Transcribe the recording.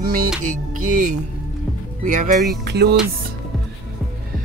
Me again. We are very close.